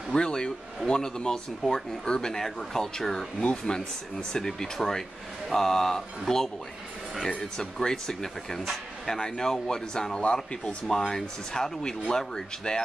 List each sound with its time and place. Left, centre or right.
0.1 s speech: left
3.4 s speech: centre
7.2 s speech: left
10.2 s speech: left
10.9 s speech: centre